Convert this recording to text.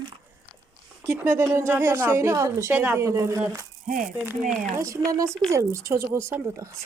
Gitmeden önce her şeyini almış. Ben aldım hediyelerini. bunları. He, Sümeyye. Ha, şunlar nasıl güzelmiş. Çocuk olsan da.